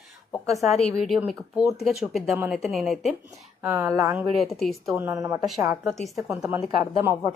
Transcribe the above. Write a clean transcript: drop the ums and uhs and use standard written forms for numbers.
ఒక్కసారి ఈ వీడియో మీకు పూర్తిగా చూపిద్దామని అయితే నేనైతే లాంగ్ వీడియో అయితే తీస్తూ ఉన్నాను అనమాట. షార్ట్లో తీస్తే కొంతమందికి అర్థం అవ్వట్లేదు.